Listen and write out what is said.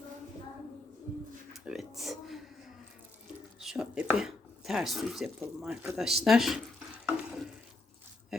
Evet. Şöyle bir ters yüz yapalım arkadaşlar.